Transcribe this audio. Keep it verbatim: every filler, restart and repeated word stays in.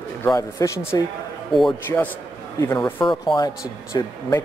Drive efficiency, or just even refer a client to, to make